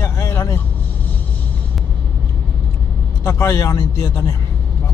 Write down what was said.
Eilä niin Kajaanin tietä, niin.